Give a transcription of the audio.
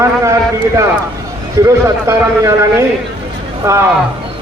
గారికి గిట చిరు సత్కారం ఇవ్వాలని.